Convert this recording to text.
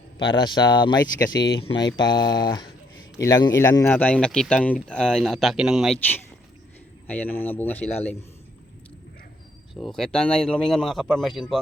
Para sa mites kasi may pa ilang ilan na tayong nakitang inaatake ng mites. Ayan ang mga bunga sa ilalim. So kahit na lumingon mga ka-farmers, yun po.